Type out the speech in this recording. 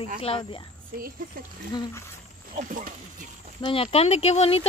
Claudia. Sí. Doña Cande, qué bonito.